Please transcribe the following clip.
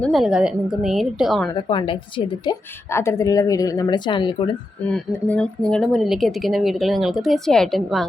നൽകാതെ നിങ്ങൾക്ക് നേരിട്ട് ഓണറെ കോൺടാക്റ്റ് ചെയ്തിട്ട് അത്തരത്തിലുള്ള വീടുകൾ നമ്മുടെ ചാനലിൽ കൂടെ നിങ്ങളുടെ മുന്നിലേക്ക് എത്തിക്കുന്ന വീടുകൾ നിങ്ങൾക്ക് തീർച്ചയായിട്ടും വാങ്ങാം.